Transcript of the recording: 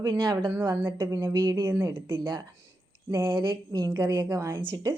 പിന്നെ അവിടെ നിന്ന് വന്നിട്ട് പിന്നെ വീഡിയോ ഒന്നും എടുത്തില്ല. നേരെ മീൻകറിയൊക്കെ വാങ്ങിച്ചിട്ട്.